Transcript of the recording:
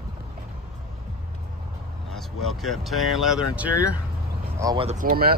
Nice well-kept tan leather interior, all-weather floor mat.